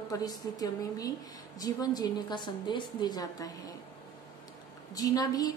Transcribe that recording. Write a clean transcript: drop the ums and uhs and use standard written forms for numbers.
परिस्थितियों में भी जीवन जीने का संदेश दे जाता है। जीना भी।